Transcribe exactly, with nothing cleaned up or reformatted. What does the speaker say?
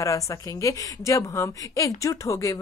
हरा सकेंगे जब हम एकजुट हो गए।